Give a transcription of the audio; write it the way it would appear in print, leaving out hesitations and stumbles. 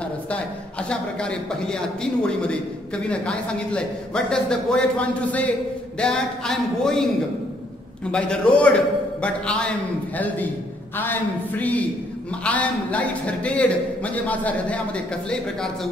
रस्ता आहे. अशा प्रकारे पहिल्या तीन ओळीमध्ये कवीनं काय सांगितलंय? What does the poet want to say? That I am going by the road, but I am healthy, I am free, I am light hearted. म्हणजे माझ्या हृदयामध्ये कसल्याही प्रकारचं.